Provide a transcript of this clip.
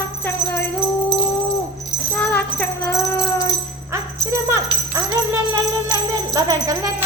รักจังเลยลูก น่ารักจังเลยอ่ะพี่เดมอนอ่ะเล่นเล่นเล่นเล่นเล่นเล่นเราแบ่งกันเล่น.